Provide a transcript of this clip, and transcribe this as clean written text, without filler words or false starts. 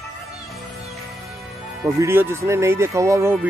तो वीडियो जिसने नहीं देखा हुआ वो।